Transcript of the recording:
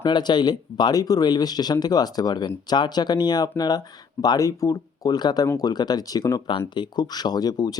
আপনারা চাইলে Baruipur railway station থেকেও আসতে পারবেন। চার চাকা নিয়ে আপনারা বারুইপুর, কলকাতা এবং কলকাতার যে কোনো প্রান্তে খুব সহজে পৌঁছে।